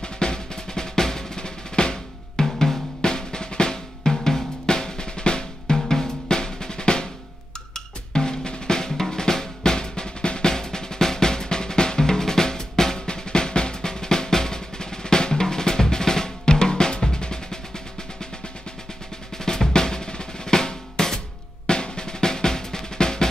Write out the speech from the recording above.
(no speech)